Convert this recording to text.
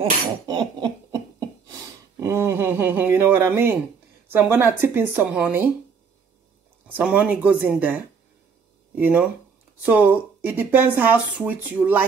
You know what I mean? So I'm gonna tip in some honey. Some honey goes in there, you know. So it depends how sweet you like.